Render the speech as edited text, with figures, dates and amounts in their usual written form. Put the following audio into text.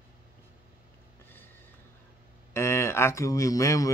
And I can remember.